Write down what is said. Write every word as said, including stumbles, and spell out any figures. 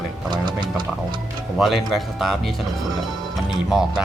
เลยต่อไปก็เป็นกระเป๋า ผมว่าเล่น Wagstaff นี่สนุกสุดแล้วมันหนีหมอกได้